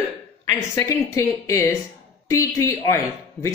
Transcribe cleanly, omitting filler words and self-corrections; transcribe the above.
And second thing is tea tree oil, which